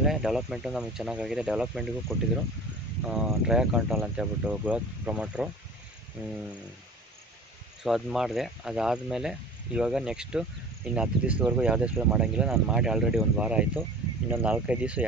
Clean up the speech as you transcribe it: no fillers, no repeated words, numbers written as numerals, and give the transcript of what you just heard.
Development ನಮಗೆ ಚೆನ್ನಾಗಾಗಿದೆ. ಡೆವಲಪ್ಮೆಂಟಿಗೂ ಕೊಟ್ಟಿದ್ದರು ಟ್ರಯಾಕಾಂಟಾಲ್ ಅಂತ ಹೇಳ್ಬಿಟ್ಟು ಗ್ರೋತ್ ಪ್ರಮೋಟ್ರು. ಸೊ ಅದು ಮಾಡಿದೆ. ಅದಾದಮೇಲೆ ಇವಾಗ ನೆಕ್ಸ್ಟು ಇನ್ನು 10 ದಿವಸದವರೆಗೂ ಯಾವುದೇ ಸ್ಪ್ರೇ ಮಾಡೋಂಗಿಲ್ಲ. ನಾನು ಮಾಡಿ ಆಲ್ರೆಡಿ ಒಂದು ವಾರ ಆಯಿತು. ಇನ್ನೊಂದು 4-5 ದಿವಸ.